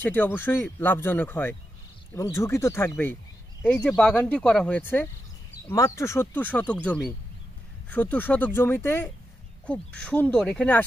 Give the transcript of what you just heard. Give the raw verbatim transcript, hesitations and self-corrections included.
সেটি অবশ্যই লাভজনক হয় এবং ঝুঁকি তো থাকবেই। এই যে বাগানটি করা হয়েছে মাত্র সত্তর শতক জমি, সত্তর শতক জমিতে খুব সুন্দর, এখানে।